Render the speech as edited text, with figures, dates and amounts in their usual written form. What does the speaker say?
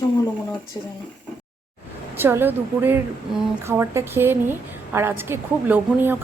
হলো মনে হচ্ছে যেন। চলো দুপুরের খাবারটা খেয়ে নিই। আর আজকে খুব লোভনীয়।